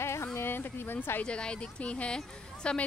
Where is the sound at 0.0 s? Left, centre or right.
Left.